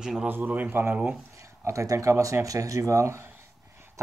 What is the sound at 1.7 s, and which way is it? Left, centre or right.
Speech, right.